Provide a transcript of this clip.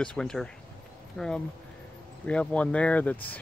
This winter. We have one there that's